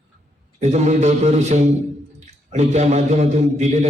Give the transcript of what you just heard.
त्याच्यामुळे डेकोरेशन आणि त्या माध्यमातून दिलेल्या.